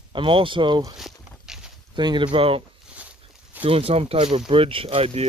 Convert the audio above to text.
I'm also thinking about doing some type of bridge idea.